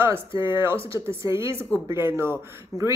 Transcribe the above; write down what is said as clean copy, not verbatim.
Osjećate se izgubljeno.